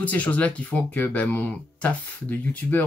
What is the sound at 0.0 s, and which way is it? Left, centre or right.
Speech, left.